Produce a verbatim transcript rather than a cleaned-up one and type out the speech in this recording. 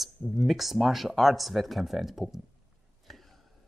Mixed Martial Arts Wettkämpfe entpuppen.